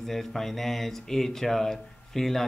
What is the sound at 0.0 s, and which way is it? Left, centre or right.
A man's voice, centre.